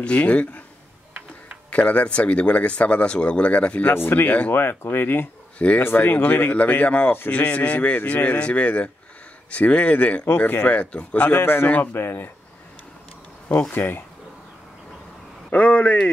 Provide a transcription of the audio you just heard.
Lì. Sì. Che è la terza vite, quella che stava da sola, quella che era figlia la unica. Stringo, ecco, vedi? Sì, la stringo, vedi, la vediamo a occhio, sì, si vede, si vede, si vede. Si vede, okay. Perfetto. Così va bene? adesso Va bene. Ok. Olè!